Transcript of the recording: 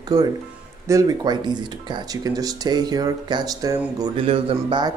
good, they'll be quite easy to catch. You can just stay here, catch them, go deliver them back.